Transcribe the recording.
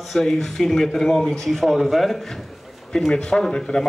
I w firmie Thermomix i Vorwerk, firmie Vorwerk, która ma